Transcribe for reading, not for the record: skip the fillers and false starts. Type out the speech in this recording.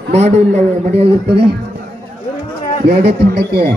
ಮಾಡು ಇಲ್ಲವೇ ಮಡಿಯಾಗಿರ್ತದೆ. ಎರಡು ತಂಡಕ್ಕೆ.